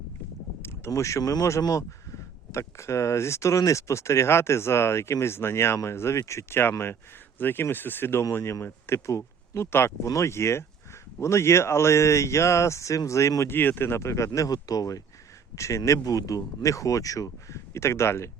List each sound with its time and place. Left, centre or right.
0.9 s speech: left
14.3 s speech: left
15.5 s speech: left